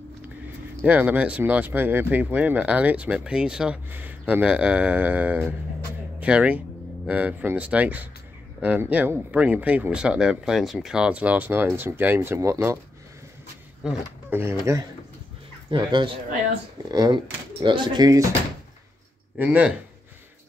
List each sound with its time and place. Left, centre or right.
0.8 s speech: centre
3.9 s speech: right
13.8 s speech: centre
14.3 s speech: right
15.7 s speech: right
17.1 s speech: right
19.3 s speech: right